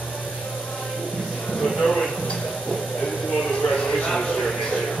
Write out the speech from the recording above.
So Derwin, I think you're going to graduation this year or next year.